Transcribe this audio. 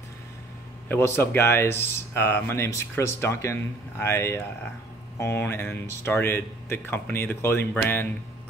Hey, what's up, guys? My name's Chris Duncan. I own and started the company, the clothing brand,